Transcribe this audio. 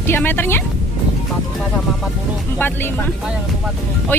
Diameternya? 45 sama 40. 45. 45 yang itu 40. Oh.